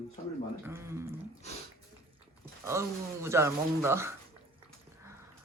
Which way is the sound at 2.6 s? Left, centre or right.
Centre.